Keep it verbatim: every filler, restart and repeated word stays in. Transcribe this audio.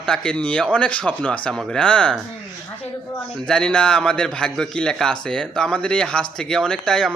তাকে নিয়ে অনেক স্বপ্ন আছে আমাদের, হ্যাঁ। হুম, হাঁসের উপর অনেক। জানি না আমাদের ভাগ্য কি লেখা আছে। তো আমাদের এই হাঁস থেকে অনেকটাই।